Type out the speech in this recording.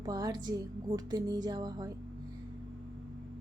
বার যে ঘুরতে নিয়ে যাওয়া হয়।